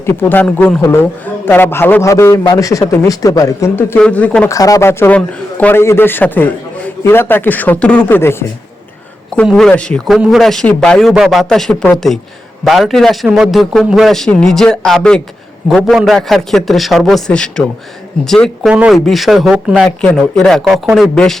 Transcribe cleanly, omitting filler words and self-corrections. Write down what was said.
একটি প্রধান গুণ হলো তারা ভালোভাবে মানুষের সাথে মিশতে পারে, কিন্তু কেউ যদি কোনো খারাপ আচরণ করে এদের সাথে, এরা তাকে শত্রুরূপে দেখে। কুম্ভ রাশি। কুম্ভ রাশি বায়ু বা বাতাসের প্রতীক। 12টি রাশির মধ্যে কুম্ভ রাশি নিজের আবেগ গোপন রাখার ক্ষেত্রে সর্বশ্রেষ্ঠ। যে কোনোই বিষয় হোক না কেন এরা কখনোই বেশি।